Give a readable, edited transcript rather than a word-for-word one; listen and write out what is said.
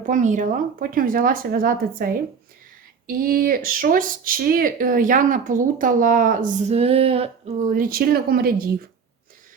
Поміряла, потім взялася в'язати цей. І щось чи я наплутала з лічильником рядів.